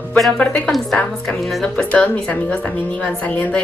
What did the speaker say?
Pero aparte cuando estábamos caminando, pues todos mis amigos también iban saliendo.